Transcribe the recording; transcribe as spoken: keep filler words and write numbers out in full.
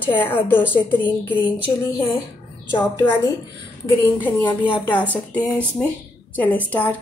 है और दो से तीन ग्रीन चिली है चॉप्ड वाली, ग्रीन धनिया भी आप डाल सकते हैं इसमें। चले स्टार्ट।